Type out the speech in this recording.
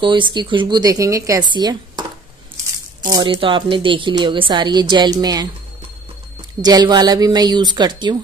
तो इसकी खुशबू देखेंगे कैसी है। और ये तो आपने देख ही ली होगी सारी, ये जेल में है, जेल वाला भी मैं यूज करती हूँ।